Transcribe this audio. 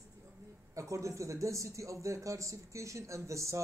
According to the density of the calcification and the size.